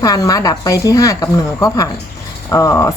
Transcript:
ผ่านมาดับไปที่5กับ1ก็ผ่าน